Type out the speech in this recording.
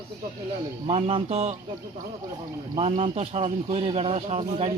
মান্নান তো সারাদিন কই রে বেড়া, সারাদিন গাড়ি।